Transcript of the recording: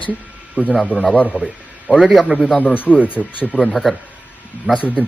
প্রয়োজন আন্দোলন আবার হবে। অলরেডি আপনার বিরুদ্ধে আন্দোলন শুরু হয়েছে, সেই পুরান ঢাকার নাসিরুদ্দিন।